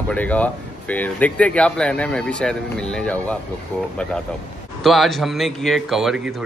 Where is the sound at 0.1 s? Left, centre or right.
Centre.